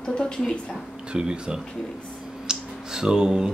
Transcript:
Total 3 weeks lah. 3 weeks, huh? 3 weeks. So.